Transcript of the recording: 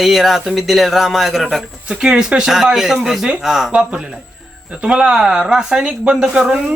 ही तुम्ही दिलेलं रामा ॲग्रोटेक. तर केळी स्पेशल बायो हा, केळी समृद्धी special, हा. वापरलेला आहे. तर तुम्हाला रासायनिक बंद करून.